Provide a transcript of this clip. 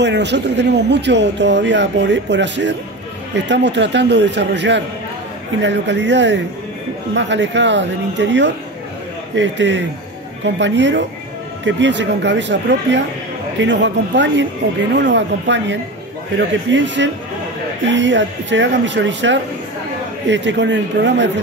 Bueno, nosotros tenemos mucho todavía por hacer. Estamos tratando de desarrollar en las localidades más alejadas del interior, compañeros que piensen con cabeza propia, que nos acompañen o que no nos acompañen, pero que piensen y se hagan visualizar con el programa de Frente.